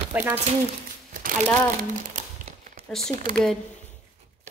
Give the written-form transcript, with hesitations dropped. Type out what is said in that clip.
But not to me. I love them. They're super good.